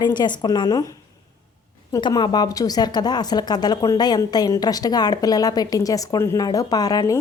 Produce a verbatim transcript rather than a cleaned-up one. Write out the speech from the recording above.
చేసుకున్నాను. ఇంకా మా బాబు చూశారు కదా, అసలు కదలకుండా ఎంత ఇంట్రెస్ట్గా ఆడపిల్లలా పెట్టించేసుకుంటున్నాడో పారాని.